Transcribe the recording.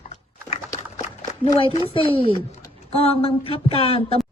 หน่วยที่ 4 กองบังคับการตำ